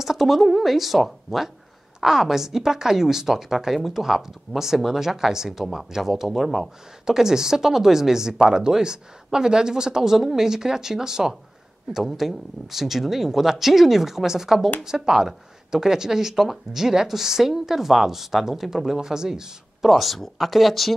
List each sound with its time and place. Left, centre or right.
0.0 s a woman's voice: centre
19.8 s speech: centre